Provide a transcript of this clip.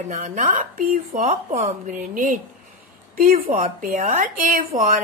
Banana, P for pomegranate, P for pear, A for